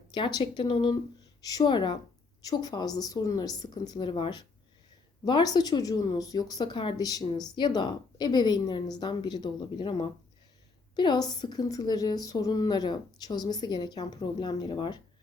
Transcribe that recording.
Gerçekten onun şu ara çok fazla sorunları, sıkıntıları var. Varsa çocuğunuz, yoksa kardeşiniz ya da ebeveynlerinizden biri de olabilir ama biraz sıkıntıları, sorunları, çözmesi gereken problemleri var.